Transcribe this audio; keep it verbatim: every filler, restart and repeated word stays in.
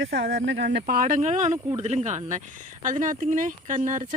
സാധാരണ കാണുന്നത് പാടങ്ങളിലാണ് കൂടുതലും കാണുന്നത്. അതിനകത്തിങ്ങനെ കന്നാരച്ച.